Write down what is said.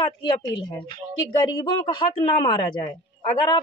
बात की अपील है कि गरीबों का हक ना मारा जाए। अगर आप।